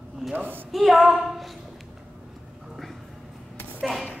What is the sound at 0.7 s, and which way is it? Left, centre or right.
Speech, centre.